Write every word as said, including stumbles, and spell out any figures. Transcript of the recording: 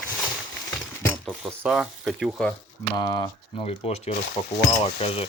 Мотокоса. Катюха на новій пошті розпакувала, каже,